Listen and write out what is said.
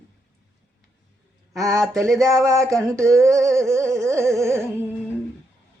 ఆ తల్లిదేవా కంటూ.